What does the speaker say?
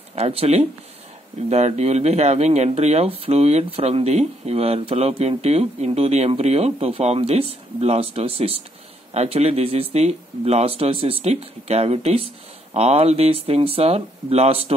Actually, that you will be having entry of fluid from the your fallopian tube into the embryo to form this blastocyst. Actually, this is the blastocystic cavities. All these things are